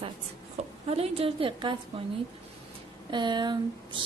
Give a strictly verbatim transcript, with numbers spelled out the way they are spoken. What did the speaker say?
خب، حالا اینجا رو دقت کنید.